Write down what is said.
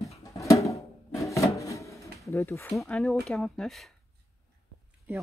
Ça doit être au fond, 1,49 €. Et